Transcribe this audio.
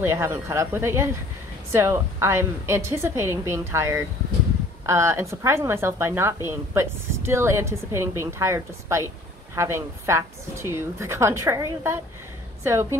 I haven't caught up with it yet. So I'm anticipating being tired and surprising myself by not being, but still anticipating being tired despite having facts to the contrary of that. So.